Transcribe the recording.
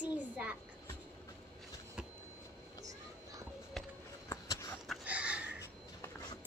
Si Zach.